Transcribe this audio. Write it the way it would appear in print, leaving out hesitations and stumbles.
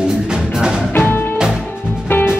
Yllätään.